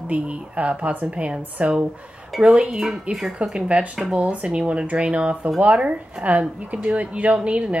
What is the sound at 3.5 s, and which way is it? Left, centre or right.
A woman's voice, right.